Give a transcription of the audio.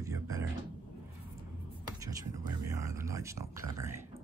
Give you a better judgment of where we are. The light's not clever.